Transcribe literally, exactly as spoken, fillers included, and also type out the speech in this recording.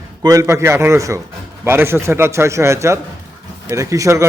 কোয়েল পাখি আঠারোশো, বারোশো সেটা, ছয়শো হ্যাচার। এটা কিশোরগঞ্জ।